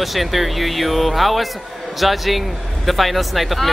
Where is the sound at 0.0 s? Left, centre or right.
Centre.